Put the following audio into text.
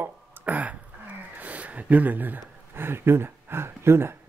Luna, Luna, Luna, Luna.